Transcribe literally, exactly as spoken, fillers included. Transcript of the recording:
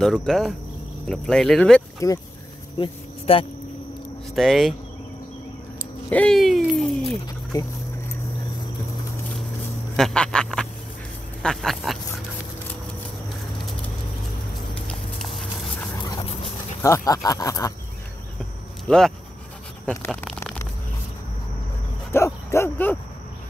Doruka, gonna play a little bit. Come here. Come here. Stay. Stay. Hey. Lola. Go, go, go.